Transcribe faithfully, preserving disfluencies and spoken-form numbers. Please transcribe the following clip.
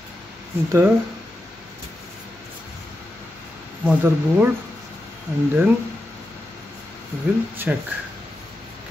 the motherboard and then we will check.